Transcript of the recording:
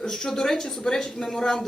Що, до речі, суперечить меморандуму.